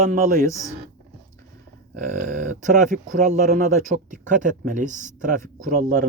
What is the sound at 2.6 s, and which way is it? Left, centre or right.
Speech, right.